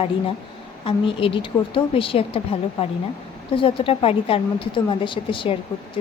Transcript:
পারি না, আমি এডিট করতেও বেশি একটা ভালো পারি না। তো যতটা পারি তার মধ্যে তোমাদের সাথে শেয়ার করতে।